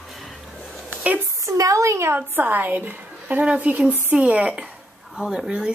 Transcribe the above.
It's snowing outside. I don't know if you can see it. Hold it really